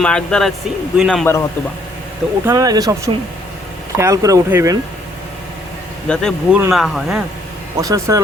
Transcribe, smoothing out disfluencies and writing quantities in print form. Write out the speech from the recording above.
Mark দা রাখছি 2 number হয়তোবা। তো উঠানোর আগে সবসময় খেয়াল করে উঠাইবেন যাতে ভুল না হয়। হ্যাঁ, ওয়াশার ছাড়া।